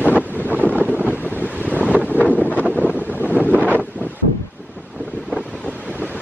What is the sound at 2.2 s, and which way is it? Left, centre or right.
Wind noise, left.